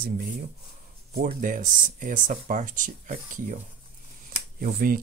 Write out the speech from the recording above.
Por 10. Essa parte aqui, ó. Eu venho